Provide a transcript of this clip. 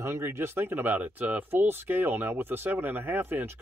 Hungry just thinking about it. Full scale now with the 7.5 inch.